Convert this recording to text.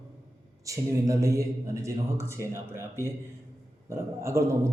છીનવી ન લઈએ અને જેનો હક છે એને આપણે આપીએ, બરાબર. આગળનો મુદ્દો.